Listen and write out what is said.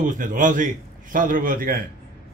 Ne dolazi, šta drugo da ti kažem?